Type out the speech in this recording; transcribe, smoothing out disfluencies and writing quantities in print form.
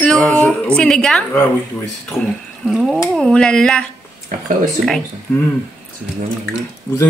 Le sinigang? Ah oui, c'est trop bon. Oh là là. Après, ouais, c'est bon ça. C'est bien, oui. Vous avez